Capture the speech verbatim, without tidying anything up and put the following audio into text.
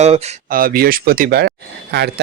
বৃহস্পতিবার। আর।